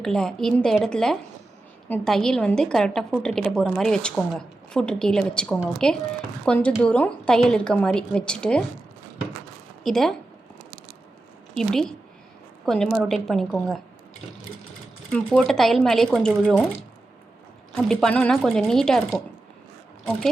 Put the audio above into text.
இருக்குல்ல, இந்த இடத்துல தையல் வந்து கரெக்டாக ஃபூட்ரு கிட்டே போகிற மாதிரி வச்சுக்கோங்க. ஃபூட்ரு கீழே வச்சுக்கோங்க. ஓகே, கொஞ்சம் தூரம் தையல் இருக்க மாதிரி வச்சுட்டு இதை இப்படி கொஞ்சமாக ரொட்டேட் பண்ணிக்கோங்க. நம்ம போட்ட தையல் மேலேயே கொஞ்சம் விழும். அப்படி பண்ணோன்னா கொஞ்சம் நீட்டாக இருக்கும். ஓகே.